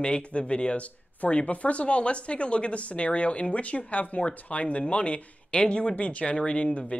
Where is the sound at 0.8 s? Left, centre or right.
Left.